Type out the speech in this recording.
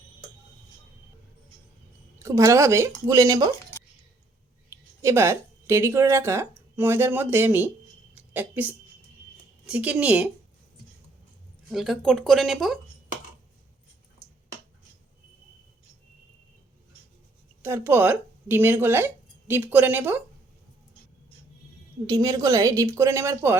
খুব ভালোভাবে গুলে নেব। এবার রেডি করে রাখা ময়দার মধ্যে আমি এক পিস চিকেন নিয়ে হালকা কোট করে নেব। তারপর ডিমের গোলায় ডিপ করে নেব। ডিমের গোলায় ডিপ করে নেবার পর।